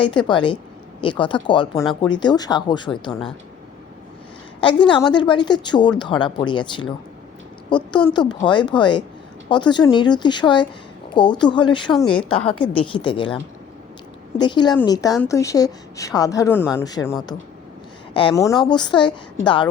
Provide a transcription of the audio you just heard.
যাইতে পারে, এ কথা কল্পনা করিতেও সাহস হইত না। একদিন আমাদের বাড়িতে চোর ধরা পড়িয়াছিল। অত্যন্ত ভয়ে ভয়ে অথচ নিরতিশয় কৌতূহলের সঙ্গে তাহাকে দেখিতে গেলাম। দেখিলাম নিতান্তই সে সাধারণ মানুষের মতো। এমন অবস্থায়।